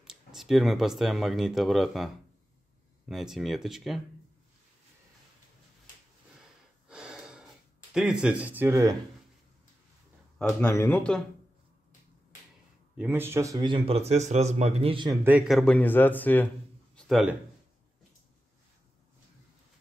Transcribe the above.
Теперь мы поставим магнит обратно на эти меточки. 30-1 минута. И мы сейчас увидим процесс размагничивания, декарбонизации стали.